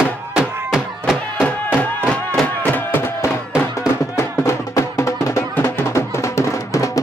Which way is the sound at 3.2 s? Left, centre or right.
Left.